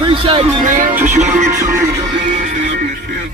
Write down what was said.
Appreciate you, man. Just you and me too, nigga. Drop your ass and hop in the field.